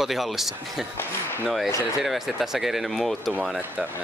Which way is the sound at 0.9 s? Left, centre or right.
Left.